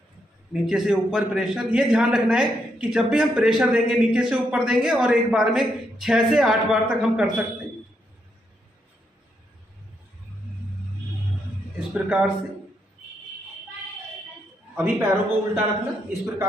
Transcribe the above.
नीचे से ऊपर प्रेशर। ये ध्यान रखना है कि जब भी हम प्रेशर देंगे नीचे से ऊपर देंगे और एक बार में 6 से 8 बार तक हम कर सकते हैं इस प्रकार से। अभी पैरों को उल्टा रखना इस प्रकार।